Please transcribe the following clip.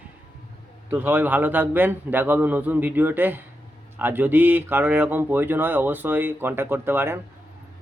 তো সবাই ভালো থাকবেন, দেখা হবে নতুন ভিডিওতে। আর যদি কারোর এরকম প্রয়োজন হয় অবশ্যই কন্ট্যাক্ট করতে পারেন।